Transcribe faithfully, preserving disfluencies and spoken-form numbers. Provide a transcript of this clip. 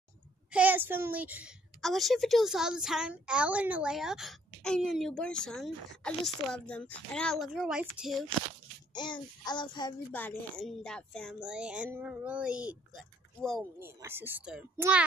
Hey, S Family. I watch your videos all the time. Elle and Alea and your newborn son. I just love them. And I love your wife too. And I love everybody in that family. And we're really, well, me and my sister. Mwah!